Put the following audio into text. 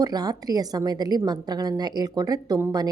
ರಾತ್ರಿಯ ಸಮಯದಲ್ಲಿ ಮಂತ್ರಗಳನ್ನು ಹೇಳ್ಕೊಂಡ್ರೆ ತುಂಬಾ.